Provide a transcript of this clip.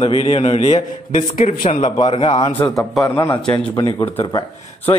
இந்த வீடியோனுடைய டிஸ்கிரிப்ஷனில் பாருங்கள். ஆன்சர் தப்பாக இருந்தால் நான் சேஞ்ச் பண்ணி கொடுத்துருப்பேன். ஸோ.